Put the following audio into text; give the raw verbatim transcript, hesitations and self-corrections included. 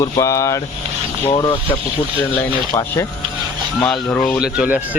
পাড়, বড় একটা পুকুর ট্রেন লাইনের পাশে মাছ ধরবো বলে চলে আসছি।